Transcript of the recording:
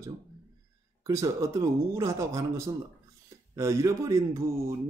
그래서 어쩌면 우울하다고 하는 것은 잃어버린 분.